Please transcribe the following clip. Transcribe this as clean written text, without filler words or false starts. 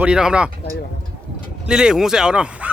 พอดีนะครับเนาะ ได้อยู่ครับ เล่ๆหูใส่เอาเนาะ